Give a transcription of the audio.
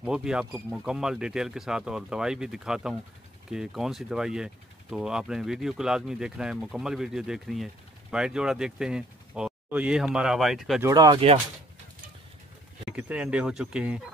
वो भी आपको मुकम्मल डिटेल के साथ और दवाई भी दिखाता हूँ कि कौन सी दवाई है। तो आपने वीडियो को लाजमी देखना है, मुकम्मल वीडियो देखनी है। वाइट जोड़ा देखते हैं। और तो ये हमारा वाइट का जोड़ा आ गया। कितने अंडे हो चुके हैं।